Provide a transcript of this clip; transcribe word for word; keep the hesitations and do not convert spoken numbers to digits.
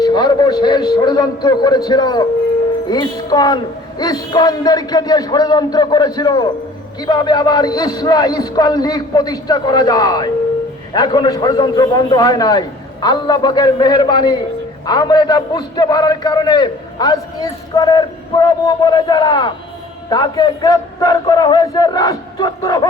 সর্বশেষ ষড়যন্ত্র করেছিল ইসকন, ইসকনদেরকে দিয়ে ষড়যন্ত্র করেছিল কিভাবে আবার ইসরা ইসকন লীগ প্রতিষ্ঠা করা যায়। এখনো ষড়যন্ত্র বন্ধ হয় নাই। আল্লাহ পাকের মেহেরবানি, আমরা এটা বুঝতে পারার কারণে আজ ইসকনের প্রভু বলে যারা, তাকে গ্রেপ্তার করা হয়েছে রাষ্ট্রদ্রোহ।